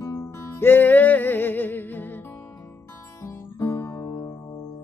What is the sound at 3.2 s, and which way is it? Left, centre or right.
Music, left.